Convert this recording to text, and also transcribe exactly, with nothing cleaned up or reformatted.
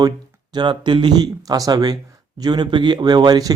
नियोजनातीलही असावे. जीवनोपयोगी व्यावहारिक.